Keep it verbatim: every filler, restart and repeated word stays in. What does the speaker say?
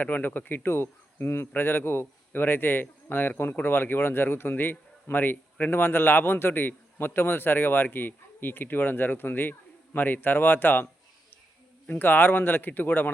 అటువంటి ఒక కిట్టు మ్, ప్రజలకు ఎవరైతే మన దగ్గర కొనుక్కుంటారో వాళ్ళకి ఇవ్వడం జరుగుతుంది. మరి రెండు వందల లాభంతో మొట్టమొదటిసారిగా వారికి ఈ కిట్ ఇవ్వడం జరుగుతుంది. మరి తర్వాత ఇంకా ఆరు వందల కిట్టు కూడా మన.